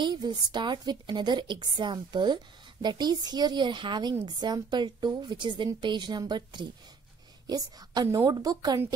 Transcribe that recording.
We'll start with another example. That is, here you are having example 2, which is in page number 3. Yes, a notebook contains